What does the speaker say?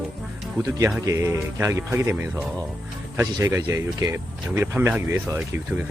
부득이하게 계약이 파기되면서 다시 저희가 이제 이렇게 장비를 판매하기 위해서 이렇게 유튜브에.